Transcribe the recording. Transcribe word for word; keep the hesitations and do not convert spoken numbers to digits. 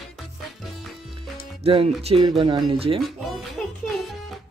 Dön, çevir bana anneciğim.